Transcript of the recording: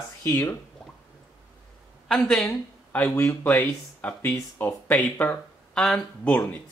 Here, and then I will place a piece of paper and burn it.